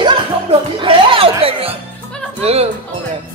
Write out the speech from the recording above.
Không được như thế. Ok. Ừ, ok.